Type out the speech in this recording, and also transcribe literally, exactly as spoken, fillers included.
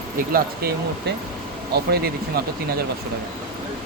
এগুলো আজকে এই মুহূর্তে অফারে দিয়ে দিচ্ছি মাত্র তিন হাজার পাঁচশো টাকা।